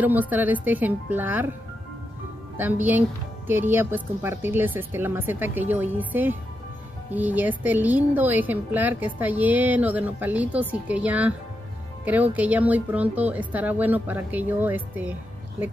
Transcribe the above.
Quiero mostrar este ejemplar. También quería pues compartirles la maceta que yo hice y este lindo ejemplar que está lleno de nopalitos y que ya creo que ya muy pronto estará bueno para que yo le